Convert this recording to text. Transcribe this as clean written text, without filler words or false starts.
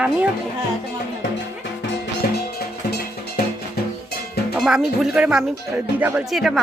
মামি হবে? মামি ভুল করে মামি দিদা বলছে এটা।